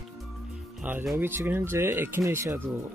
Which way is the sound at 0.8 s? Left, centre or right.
Right.